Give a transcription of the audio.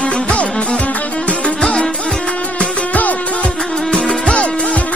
Ho! Ho! Ho! Ho!